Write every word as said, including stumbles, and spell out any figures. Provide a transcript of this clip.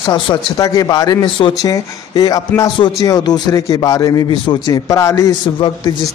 स्वच्छता के बारे में सोचें, ये अपना सोचें और दूसरे के बारे में भी सोचें। पराली इस वक्त जिस।